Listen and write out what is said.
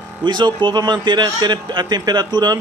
O isopor vai manter a temperatura